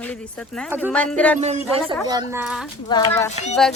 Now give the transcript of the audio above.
चांगली दिसत नाही. मी मंदिरात सगळ्यांना. वा वा, बघ.